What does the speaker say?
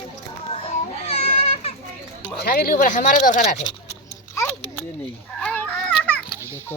শাড়ির উপর হামারে দরকার আছে। নেই।